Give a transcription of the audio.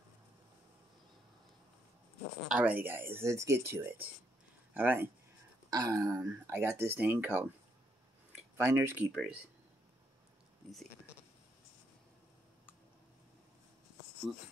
Alrighty, guys, let's get to it. Alright, I got this thing called Finders Keepers. Let me see.